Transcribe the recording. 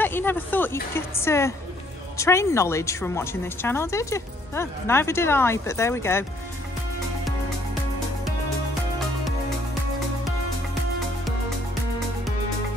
You never thought you'd get train knowledge from watching this channel, did you? Oh, neither did I, but there we go.